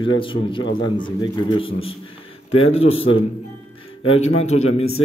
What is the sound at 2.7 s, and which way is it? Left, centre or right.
Speech, left.